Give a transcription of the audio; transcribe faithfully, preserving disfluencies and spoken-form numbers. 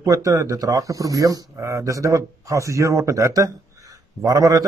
Pote, dit raak 'n probleem. Uh dis 'n ding wat geassosieer word met hitte. Warmer dit.